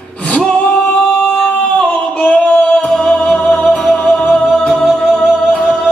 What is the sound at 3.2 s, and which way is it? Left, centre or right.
Music, centre.